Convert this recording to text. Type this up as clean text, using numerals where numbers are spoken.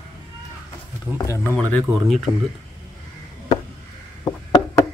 അപ്പം എണ്ണം വളരെ കുറഞ്ഞിട്ടുണ്ട്.